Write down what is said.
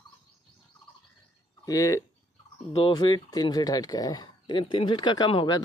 ये 2 feet 3 feet height का है, लेकिन 3 फीट का कम होगा।